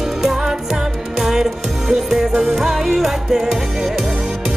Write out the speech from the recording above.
Got time tonight, 'cause there's a light right there.